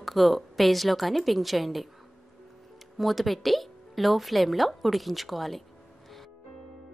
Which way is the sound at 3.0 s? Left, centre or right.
Centre.